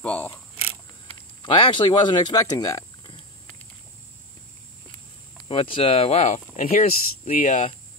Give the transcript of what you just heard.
Ball. I actually wasn't expecting that. But, wow. And here's the,